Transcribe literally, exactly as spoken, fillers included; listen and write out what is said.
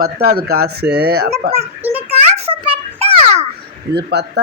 பத்தாது காசு அப்பா. இந்த காசு பத்தா. இது பத்தா.